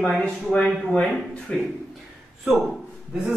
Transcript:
-2 and 2 and 3. So this is